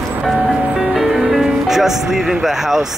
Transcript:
Just leaving the house.